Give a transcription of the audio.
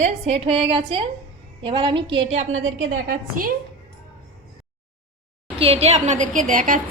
Set হয়ে গেছে। এবার আমি কেটে আপনাদেরকে দেখাচ্ছি।